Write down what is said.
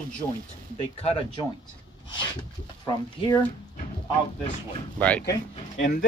Joint. They cut a joint from here out this way. Right. Okay. And